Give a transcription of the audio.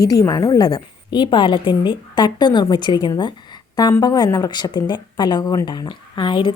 വീതിയുമാണ് ഉള്ളത്. ഈ പാലത്തിന്റെ തട്ട് നിർമ്മിച്ചിരിക്കുന്നത് തമ്പകം എന്ന വൃക്ഷത്തിന്റെ പലക കൊണ്ടാണ്.